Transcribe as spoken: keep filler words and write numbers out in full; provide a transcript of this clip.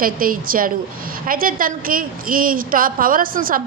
అయితే ఇచ్చాడు. అయితే తనకి ఈ పవర్.